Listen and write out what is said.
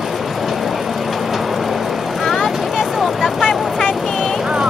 好，前面是我们的快木餐厅。哦。